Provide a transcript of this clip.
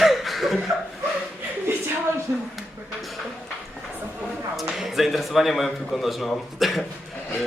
Wiedziałam, że Zainteresowanie moją piłką nożną.